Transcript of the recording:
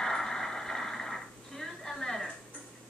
Choose a letter.